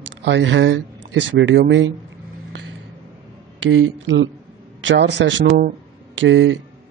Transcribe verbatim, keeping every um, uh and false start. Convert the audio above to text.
आए हैं इस वीडियो में कि चार सेशनों के।